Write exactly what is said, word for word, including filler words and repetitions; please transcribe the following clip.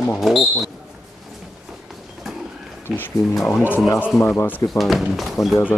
Hoch und die spielen hier auch nicht zum ersten Mal Basketball. Von der Seite.